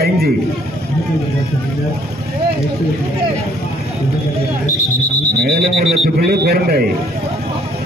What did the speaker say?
5. மேலும் ஒரு வெற்றி புள்ளி குரும்பை.